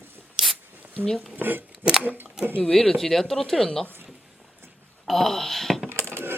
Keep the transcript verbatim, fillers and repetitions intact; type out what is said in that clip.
아니요. 이거 왜 이러지? 내가 떨어뜨렸나? 아.